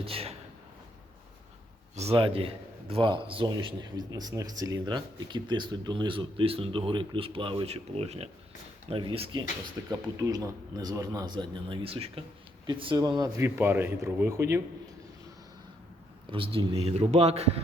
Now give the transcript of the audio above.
Ззаді два зовнішніх відносних циліндра, які тиснуть донизу, тиснуть догори, плюс плаваюче положення навіски. Ось така потужна незварна задня навісочка підсилена, дві пари гідровиходів, роздільний гідробак.